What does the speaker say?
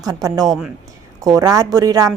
ครพนม โคราช บุรีรัมย์